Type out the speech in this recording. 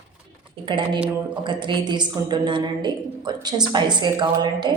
ఇక్కడ నేను ఒక 3 తీసుకుంటున్నానండి. కొంచెం స్పైసీగా కావాలంటే.